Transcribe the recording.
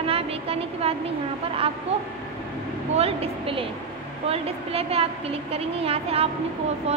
Back करने के बाद में यहाँ पर आपको कॉल डिस्प्ले पे आप क्लिक करेंगे। यहाँ से आप अपनी फ़ोन।